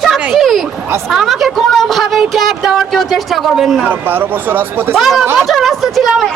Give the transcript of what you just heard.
চাচ্ছি, আমাকে কোনোভাবেই ট্যাগ দেওয়ার কেউ চেষ্টা করবেন না। 12 বছর রাজপথে 12 বছর রাস্তা ছিলাম।